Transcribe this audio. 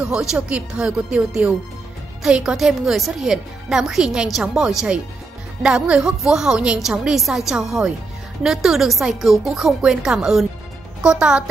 Hỗ trợ kịp thời của Tiêu Tiêu. Thấy có thêm người xuất hiện, đám khỉ nhanh chóng bỏ chạy. Đám người Hoắc Vũ Hậu nhanh chóng đi ra chào hỏi. Nữ tử được giải cứu cũng không quên cảm ơn. Cô ta.